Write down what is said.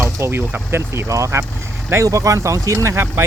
4 wheel ขับเคลื่อน4ล้อครับ ได้อุปกรณ์ 2 ชิ้นนะครับใบ